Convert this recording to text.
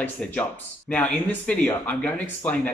Their jobs. Now, in this video, I'm going to explain that